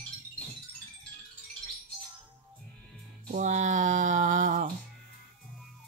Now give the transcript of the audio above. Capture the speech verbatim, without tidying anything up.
Wow.